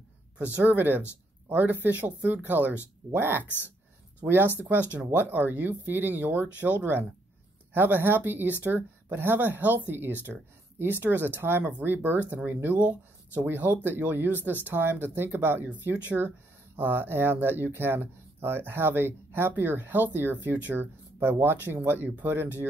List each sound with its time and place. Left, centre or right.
0.6 s speech: right